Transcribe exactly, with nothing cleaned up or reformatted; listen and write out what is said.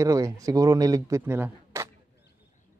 Eh. Siguro niligpit nila.